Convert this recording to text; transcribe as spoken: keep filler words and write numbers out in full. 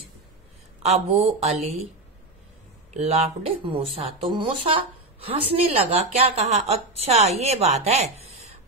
Abu Ali laughed Musa. तो मूसा हंसने लगा, क्या कहा, अच्छा ये बात है।